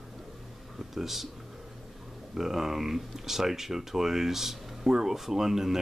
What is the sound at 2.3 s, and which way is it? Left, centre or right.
Speech, centre.